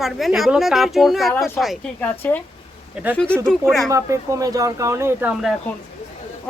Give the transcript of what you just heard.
পারবেন। এগুলো কাপড় আপনাদের জন্য এক কালার সব কথায়। ঠিক আছে, এটা শুধু শুধু টুকরা। পরিমাপে কমে যাওয়ার কারণে এটা আমরা এখন।